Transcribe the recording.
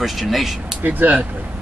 Christian nation. Exactly.